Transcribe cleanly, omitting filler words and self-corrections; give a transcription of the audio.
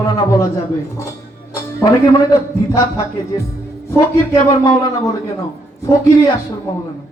মাওলানা বলা যাবে? অনেকের মনে একটা দ্বিধা থাকে যে ফকিরকে আবার মাওলানা বলে কেন? ফকিরই আসল মাওলানা।